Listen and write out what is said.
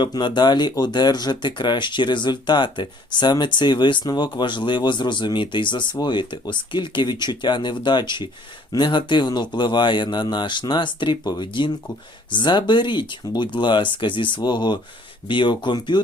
Надалі одержати кращі результати. Саме цей висновок важливо зрозуміти і засвоїти, оскільки відчуття невдачі негативно впливає на наш настрій, поведінку. Заберіть, будь ласка, зі свого біокомп'ютера.